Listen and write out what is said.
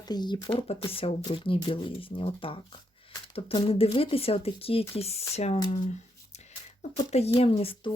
Її порпатися у брудній білизні. Отак. Тобто не дивитися отакі якісь ну, потаємні.